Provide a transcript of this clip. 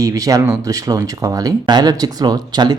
ఈ విషయాలను దృష్టిలో ఉంచుకోవాలి. బ్రాయిలర్ చిక్స్ లో చలి